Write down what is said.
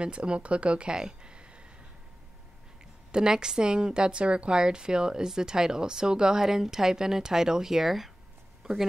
And we'll click OK. The next thing that's a required field is the title. So we'll go ahead and type in a title here. We're going